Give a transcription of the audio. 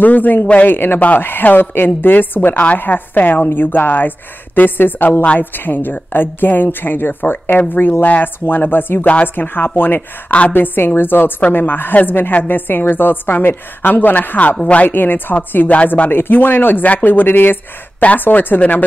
Losing weight and about health. And this, what I have found, you guys, this is a life changer, a game changer for every last one of us. You guys can hop on it. I've been seeing results from it. My husband has been seeing results from it. I'm going to hop right in and talk to you guys about it. If you want to know exactly what it is, fast forward to the number.